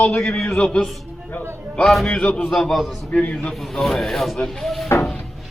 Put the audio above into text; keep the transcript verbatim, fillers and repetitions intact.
Olduğu gibi yüz otuz. Var mı yüz otuzdan fazlası? Bir yüz otuz da oraya yazdım.